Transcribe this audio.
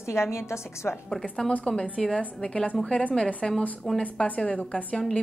Hostigamiento sexual. Porque estamos convencidas de que las mujeres merecemos un espacio de educación libre.